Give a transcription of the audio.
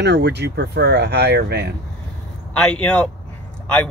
Or would you prefer a higher van? I